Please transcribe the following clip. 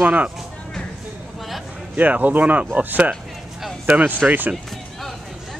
One up. Hold one up? Yeah, hold one up. Oh, set. Oh. Demonstration. Oh, okay.